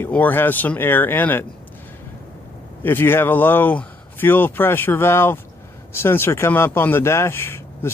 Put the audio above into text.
or has some air in it. If you have a low fuel pressure valve sensor come up on the dash, the